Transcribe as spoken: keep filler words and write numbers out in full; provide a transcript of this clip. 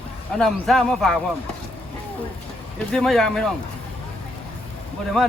เอาน้ำซ่ามาฝากผม เอฟซีมายามพี่น้อง บ่ได้มา